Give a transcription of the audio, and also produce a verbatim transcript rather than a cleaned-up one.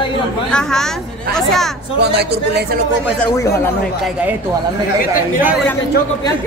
Ajá, o sea, cuando hay turbulencia, lo puedo pensar, uy, ojalá no se caiga esto, ojalá no se caiga esto. Mira, el Choco.